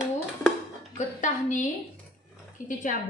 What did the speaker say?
Getah ni kita cabut.